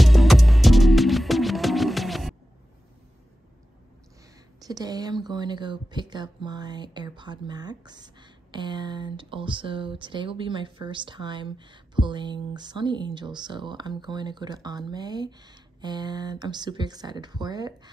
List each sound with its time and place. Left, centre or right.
0.0 s music: centre
4.6 s speech: centre